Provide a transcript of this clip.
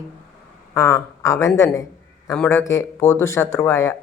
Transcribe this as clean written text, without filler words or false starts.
ആ, അവൻ തന്നെ, നമ്മുടെയൊക്കെ പൊതു ശത്രുവായ.